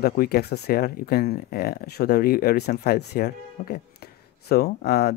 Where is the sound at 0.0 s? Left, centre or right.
Left.